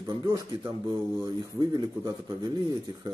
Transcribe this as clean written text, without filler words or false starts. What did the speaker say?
Бомбежки, там был, их вывели куда-то, повели, этих.